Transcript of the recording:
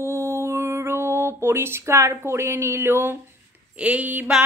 পুরো পরিষ্কার করে নিল। এইবার।